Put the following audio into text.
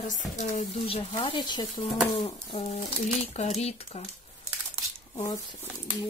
Зараз дуже гаряче, тому олійка рідка. От, і